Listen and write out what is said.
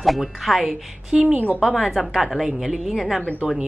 สมมติใครที่มีงบประมาณจำกัดอะไรอย่างเงี้ยลิลลี่แนะนำเป็นตัวนี้